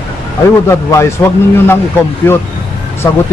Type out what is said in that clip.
I would advise, wag ninyo nang i-compute. Sagutin.